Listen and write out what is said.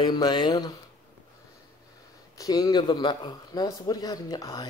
Man. King of the Master, what do you have in your eye?